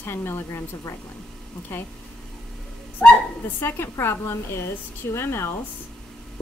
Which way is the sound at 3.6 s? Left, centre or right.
Left.